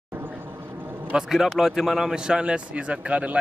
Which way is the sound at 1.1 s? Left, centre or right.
Centre.